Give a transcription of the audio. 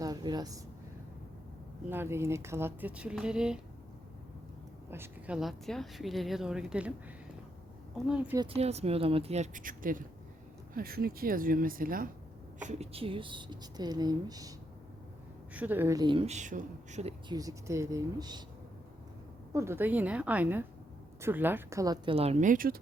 Biraz. Bunlar da yine kalatya türleri. Başka kalatya. Şu ileriye doğru gidelim. Onların fiyatı yazmıyordu ama diğer küçüklerin. Ha, şununki yazıyor mesela. Şu 202 TL'ymiş. Şu da öyleymiş. Şu da 202 TL'ymiş. Burada da yine aynı türler, kalatyalar mevcut.